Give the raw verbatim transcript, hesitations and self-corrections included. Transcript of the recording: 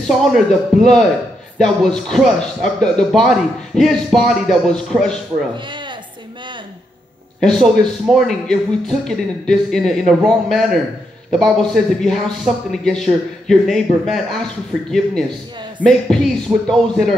Dishonor the blood that was crushed, uh, the, the body, his body that was crushed for us. Yes, amen. And so this morning, if we took it in a, dis, in a, in a wrong manner, the Bible says if you have something against your, your neighbor, man, ask for forgiveness. Yes. Make peace with those that are